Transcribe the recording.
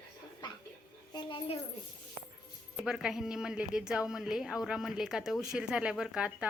बरं का, ह्यांनी म्हणले की जाऊ म्हणले, आवरा म्हणले का, तर उशीर झालाय बरं का आता.